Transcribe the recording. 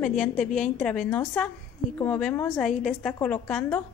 Mediante vía intravenosa y como vemos ahí le está colocando.